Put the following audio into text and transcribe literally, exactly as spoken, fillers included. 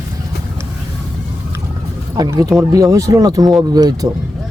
আগে কি তোমার বিয়ে হয়েছিল না তুমি অবিবাহিত?